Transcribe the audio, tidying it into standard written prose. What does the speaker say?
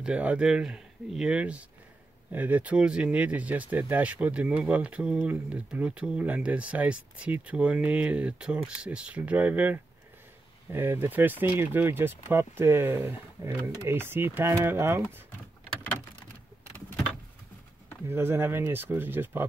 The other years. The tools you need is just the dashboard removal tool, the blue tool, and the size T20 Torx screwdriver. The first thing you do is just pop the AC panel out. It doesn't have any screws, you just pop.